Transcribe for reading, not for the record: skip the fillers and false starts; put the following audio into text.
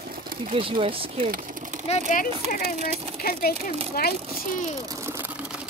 Because you are scared. No, Daddy said I must because they can bite you.